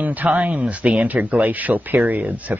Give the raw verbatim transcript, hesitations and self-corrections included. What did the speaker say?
Times the interglacial periods have